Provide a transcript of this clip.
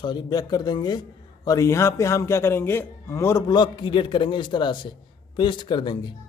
Sorry back कर देंगे और यहाँ पे हम क्या करेंगे, मोर ब्लॉक क्रिएट करेंगे, इस तरह से पेस्ट कर देंगे।